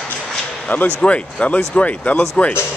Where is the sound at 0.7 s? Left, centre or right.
Left.